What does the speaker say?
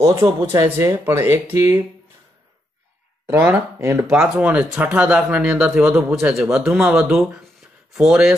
ઓછો પૂછાય છે, પણ 1થી 3 એન્ડ પાંચમો અને છઠ્ઠા દાખલાની અંદરથી વધુ પૂછાય છે. વધુમાં વધુ 4S.